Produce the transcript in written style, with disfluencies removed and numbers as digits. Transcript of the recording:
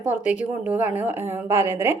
പുറത്തേക്ക് കൊണ്ടുപോവാണ് ബാലേന്ദ്രൻ.